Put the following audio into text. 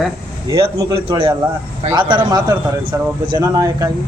ಏತ್ ಮುಕ್ಳಿ ತೊಳೆಯಲ್ಲ, ಆ ಥರ ಮಾತಾಡ್ತಾರೆ ಸರ್ ಒಬ್ಬ ಜನನಾಯಕ ಆಗಿ.